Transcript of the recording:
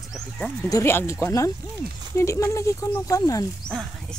Sa kapitan. Diri agi kanan. Hindi man lagi kuno kanan. Ah.